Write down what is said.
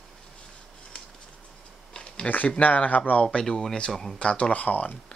ในคลิปหน้านะครับ เราไปดูในส่วนของการ์ดตัวละคร